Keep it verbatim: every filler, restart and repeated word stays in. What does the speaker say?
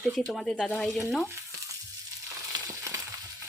তোমাদের দাদাভাইয়ের জন্য।